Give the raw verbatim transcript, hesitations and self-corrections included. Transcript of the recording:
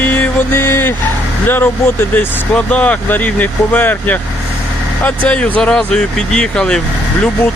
І вони для роботи десь в складах, на рівних поверхнях. А цією заразою під'їхали в любу.